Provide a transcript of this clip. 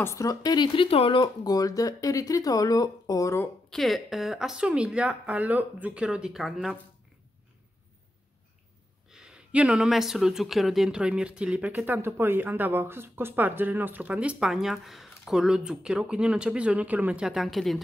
Nostro eritritolo gold, eritritolo oro, che assomiglia allo zucchero di canna. Io non ho messo lo zucchero dentro ai mirtilli perché tanto poi andavo a cospargere il nostro pan di Spagna con lo zucchero, quindi non c'è bisogno che lo mettiate anche dentro.